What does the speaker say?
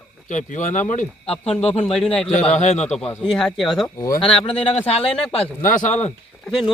ચોય પીવા ના મળી ને. અફન બફન મળ્યું ના એટલે પાછું. ચોય રહે નતો પાછો. એ સાચી વાત હો. ઓવે. અને આપણે તો એના સાલે ના પાછું. ના ચાલે ને. ફેર.